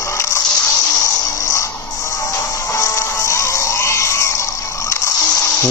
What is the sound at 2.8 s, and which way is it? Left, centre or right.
Music, left.